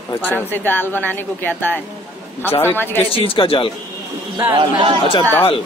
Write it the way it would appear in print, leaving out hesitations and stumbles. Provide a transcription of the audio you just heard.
और हमसे दाल बनाने को कहता है। हम समझ गए। किस चीज का जाल? दाल। अच्छा, दाल।